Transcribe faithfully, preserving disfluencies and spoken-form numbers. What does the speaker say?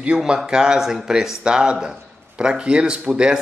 Uma casa emprestada para que eles pudessem.